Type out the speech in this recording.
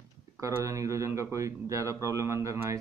Corrosion erosion का कोई ज़्यादा प्रॉब्लम अंदर ना आए।